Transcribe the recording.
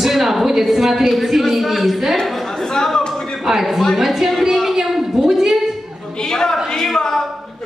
Жена будет смотреть телевизор, а Дима тем временем будет... Пиво, пиво!